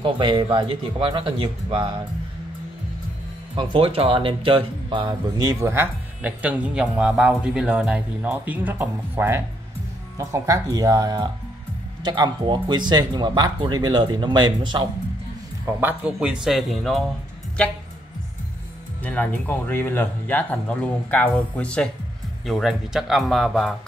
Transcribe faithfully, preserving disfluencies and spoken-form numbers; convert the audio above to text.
Có về và giới thiệu các bác rất là nhiều và phân phối cho anh em chơi và vừa nghi vừa hát. Đặc trưng những dòng bao gi bê lờ này thì nó tiếng rất là khỏe, nó không khác gì chất âm của quy xê, nhưng mà bass của gi bê lờ thì nó mềm, nó sâu, còn bass của quy xê thì nó chắc, nên là những con gi bê lờ giá thành nó luôn cao hơn quy xê. Dù rằng thì chất âm và.